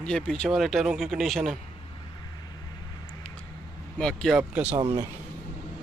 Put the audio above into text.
ये पीछे वाले टायरों की कंडीशन है, बाकी आपके सामने।